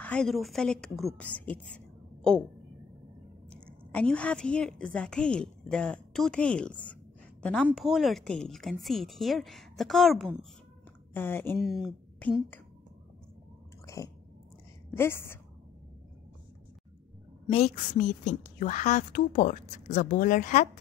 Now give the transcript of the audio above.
Hydrophilic groups, it's O. And you have here the tail, the two tails, the nonpolar tail. You can see it here, the carbons in pink. Okay, this makes me think you have two parts, the polar head.